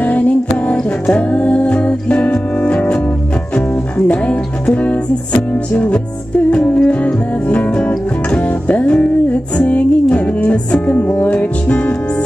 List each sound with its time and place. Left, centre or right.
0.0 s music: left
4.1 s music: left